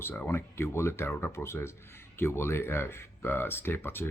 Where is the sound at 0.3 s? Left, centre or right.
Left.